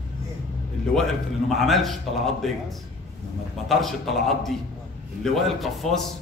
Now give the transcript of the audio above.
اللواء لأنه ما عملش الطلعات ديت، ما طارش الطلعات دي. اللواء القفاص.